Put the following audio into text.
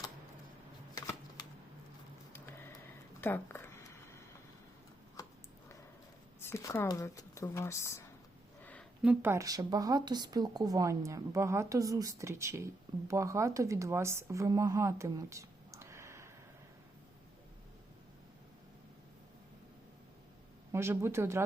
Так, цікаве тут у вас. Ну, перше, багато спілкування, багато зустрічей, багато від вас вимагатимуть. Може бути одразу.